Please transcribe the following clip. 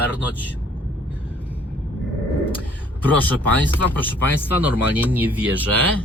Ogarnąć. Proszę Państwa, normalnie nie wierzę.